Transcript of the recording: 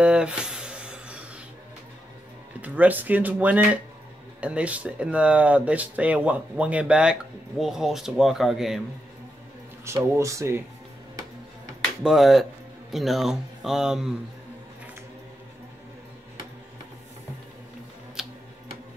If the Redskins win it and they stay one game back, we'll host a wild card game. So we'll see. But you know,